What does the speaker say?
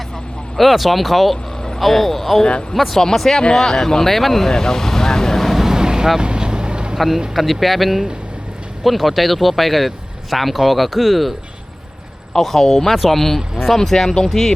เออซ่อมเขาเอามาซ่อมมาแซมเนาะหม่องใดมัน เออเขาว่างเลย ครับ คันสิแปลเป็น คนเข้าใจทั่วๆไปก็สามเขาก็คือ เอาเขามาซ่อมซ่อมแซมตรงที่